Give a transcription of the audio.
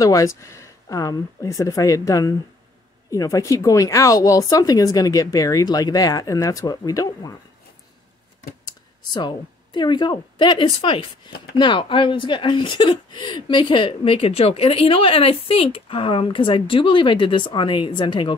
Otherwise, like I said, if I had done, you know, if I keep going out, well, something is going to get buried like that, and that's what we don't want. So there we go. That is Phyfe. Now, I'm gonna make a joke, and you know what? And I think, because I do believe I did this on a Zentangle